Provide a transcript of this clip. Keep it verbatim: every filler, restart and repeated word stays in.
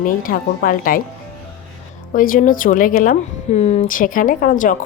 ঠাকুর পাল্টায়, ওই জন্য চলে গেলাম সেখানে, কারণ যখন।